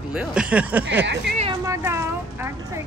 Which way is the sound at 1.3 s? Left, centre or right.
Right.